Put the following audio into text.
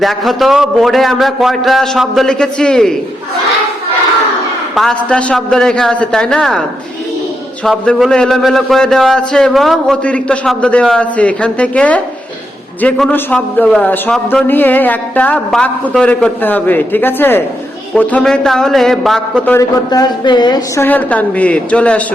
দেখো তো বোর্ডে আমরা কয়টা শব্দ লিখেছি? পাঁচটা শব্দ লেখা আছে, তাই না? শব্দগুলো এলোমেলো করে দেওয়া আছে এবং অতিরিক্ত শব্দ দেওয়া আছে। এখান থেকে যে কোনো শব্দ নিয়ে একটা বাক্য তৈরি করতে হবে, ঠিক আছে? প্রথমে তাহলে বাক্য তৈরি করতে আসবে সোহেল তানভীর, চলে আসো।